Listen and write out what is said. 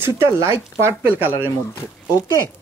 কিছুটা light purple কালারের মধ্যে। ওকে।